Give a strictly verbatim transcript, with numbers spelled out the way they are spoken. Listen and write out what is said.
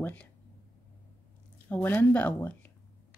أولا بأول.